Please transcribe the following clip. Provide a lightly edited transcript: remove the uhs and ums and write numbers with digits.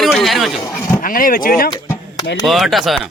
അങ്ങനെ വെച്ച് കഴിഞ്ഞാൽ പോട്ടാ സാധനം.